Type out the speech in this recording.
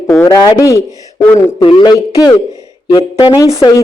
போராடி உன் பிள்ளைக்கு எத்தனை.